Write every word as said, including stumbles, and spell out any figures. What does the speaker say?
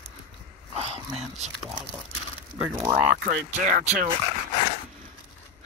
Oh man, it's a bottle. Big rock right there too.